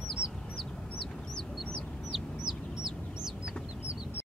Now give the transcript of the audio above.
(no speech)